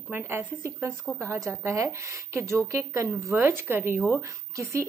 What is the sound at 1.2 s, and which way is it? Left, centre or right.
A woman's voice, right.